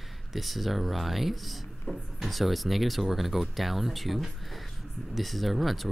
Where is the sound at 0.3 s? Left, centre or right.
Centre.